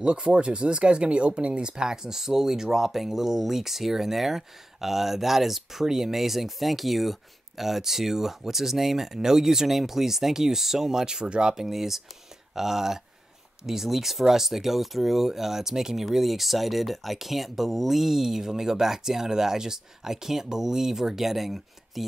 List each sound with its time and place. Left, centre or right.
0.0 s speech: right
1.8 s speech: right
11.5 s speech: centre
16.1 s speech: centre